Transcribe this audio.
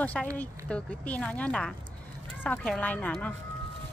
Saib tus kwv tij no nyob nram South Carolina no.